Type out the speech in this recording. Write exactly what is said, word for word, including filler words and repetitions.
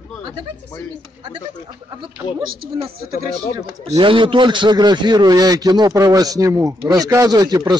А давайте все вместе. А давайте, а, а вот а можете вы нас сфотографировать? Я не только сфотографирую, я и кино про вас сниму. Рассказывайте про